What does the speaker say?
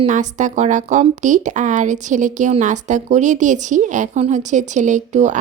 নাস্তা করা কমপ্লিট, আর ছেলেকেও নাস্তা করিয়ে দিয়েছি। এখন হচ্ছে ছেলে একটু